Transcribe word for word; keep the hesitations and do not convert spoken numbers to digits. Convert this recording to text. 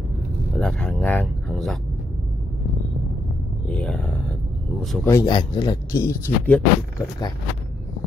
Đặt hàng ngang, hàng dọc. Thì một số các hình ảnh rất là kỹ, chi tiết, cận cảnh.